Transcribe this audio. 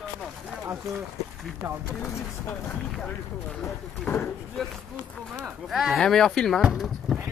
Alltså, vi kan. Nej, men jag filmar.